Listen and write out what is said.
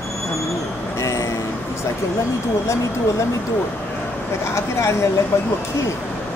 And he's like, yo, let me do it, let me do it, let me do it. Like, I get out of here, like, but you a kid.